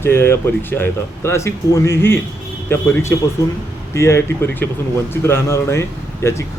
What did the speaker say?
या परीक्षा आहेत. तर अशी कोणीही त्या परीक्षेपासून, TIT परीक्षेपासून वंचित राहणार नाही याची.